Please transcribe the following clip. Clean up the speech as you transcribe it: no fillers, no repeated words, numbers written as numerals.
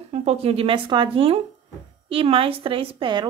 Um pouquinho de mescladinho e mais 3 pérolas.